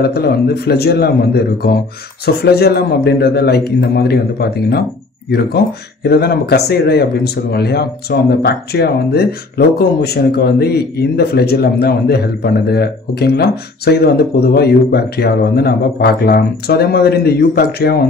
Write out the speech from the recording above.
இடத்துல வந்து ஃப்ளஜெல்லம் வந்து இருக்கும். ஸோ ஃப்ளஜெல்லம் அப்படின்றத லைக் இந்த மாதிரி வந்து பார்த்தீங்கன்னா இருக்கும். இதை தான் நம்ம கசையிழை அப்படின்னு சொல்லுவோம் இல்லையா. ஸோ அந்த பாக்டீரியா வந்து லோகோமோஷனுக்கு வந்து இந்த ஃப்ளெஜெல்லம் தான் வந்து ஹெல்ப் பண்ணுது. ஓகேங்களா. ஸோ இது வந்து பொதுவாக யூ பாக்டீரியாவில் வந்து நம்ம பார்க்கலாம். ஸோ அதே மாதிரி இந்த you bacteria.